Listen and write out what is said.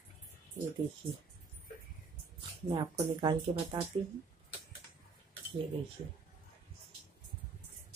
ये देखिए, मैं आपको निकाल के बताती हूँ। ये देखिए।